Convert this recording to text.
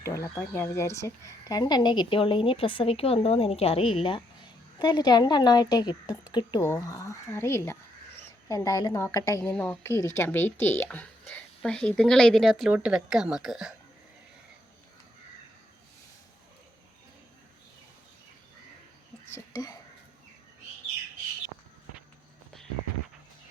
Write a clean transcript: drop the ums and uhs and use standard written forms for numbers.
കിട്ടുള്ളൂ. അപ്പം ഞാൻ വിചാരിച്ച് രണ്ടെണ്ണേ കിട്ടിയുള്ളൂ. ഇനി പ്രസവിക്കുമോ എന്തോന്ന് എനിക്കറിയില്ല. എന്തായാലും രണ്ടെണ്ണമായിട്ടേ കിട്ടുമോ അറിയില്ല. എന്തായാലും നോക്കട്ടെ, ഇനി നോക്കിയിരിക്കാം, വെയിറ്റ് ചെയ്യാം. അപ്പം ഇതുങ്ങളെ ഇതിനകത്തിലോട്ട് വെക്കാം നമുക്ക്. വെച്ചിട്ട്.